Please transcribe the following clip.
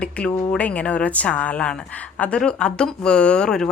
ഇടുക്കിലൂടെ ഇങ്ങനെ ഓരോ ചാലാണ്. അതും വേറൊരു.